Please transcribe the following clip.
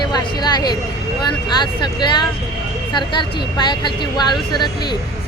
वाशीला आहेत, पण आज सगळ्या सरकारची पायाखालची वाळू सरकली.